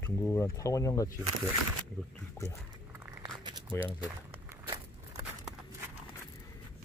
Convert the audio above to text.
둥그란 타원형 같이 이렇게 이것도 있고요. 모양새가.